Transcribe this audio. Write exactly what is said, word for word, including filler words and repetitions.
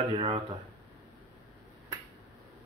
The router.